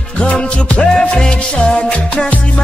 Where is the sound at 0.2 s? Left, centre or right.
Left.